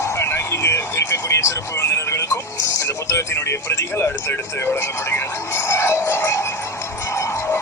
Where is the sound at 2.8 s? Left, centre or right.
Left.